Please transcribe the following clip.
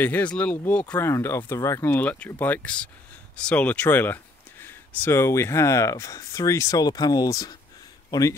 Here's a little walk round of the Ragnar Electric Bikes solar trailer. So we have three solar panels on each